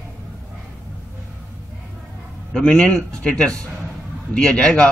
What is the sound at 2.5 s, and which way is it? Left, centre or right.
A man's voice, centre.